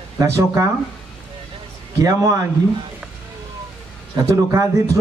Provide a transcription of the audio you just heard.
Gachoka, Kia Mwangi, Gatundu Cathedral.